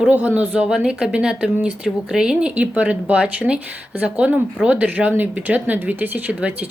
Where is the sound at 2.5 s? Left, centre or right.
Right.